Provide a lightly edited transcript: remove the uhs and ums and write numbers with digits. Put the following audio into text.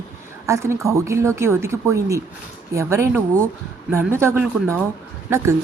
అతని కౌగిల్లోకి ఒదిగిపోయింది. ఎవరే నువ్వు? నన్ను తగులుకున్నావు? నాకు.